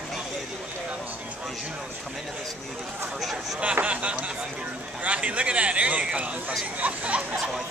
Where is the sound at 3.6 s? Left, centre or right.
Right.